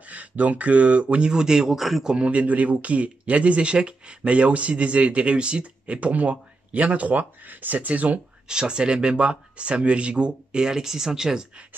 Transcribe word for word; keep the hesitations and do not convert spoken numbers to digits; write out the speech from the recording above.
Donc euh, au niveau des recrues, comme on vient de l'évoquer, il y a des échecs, mais il y a aussi des, des réussites. Et pour moi, il y en a trois. Cette saison, Chancel Mbemba, Samuel Gigot et Alexis Sanchez.